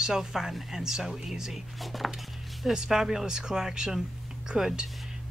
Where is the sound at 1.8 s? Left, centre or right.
Centre.